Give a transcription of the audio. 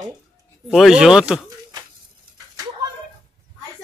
Foi junto.